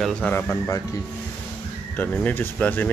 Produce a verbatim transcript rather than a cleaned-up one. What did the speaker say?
Sarapan pagi. Dan ini di sebelah sini.